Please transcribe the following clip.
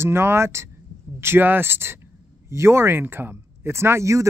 Not just your income. It's not you, the